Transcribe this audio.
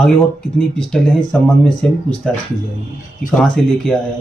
आगे और कितनी पिस्टलें हैं इस संबंध में इससे भी पूछताछ की जाएगी कि कहाँ से लेके आया।